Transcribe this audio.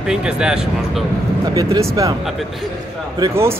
50 maždaug. Apie 3 pem. Apie 3 pem. Priklauso.